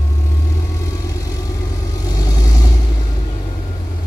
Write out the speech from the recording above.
(no speech)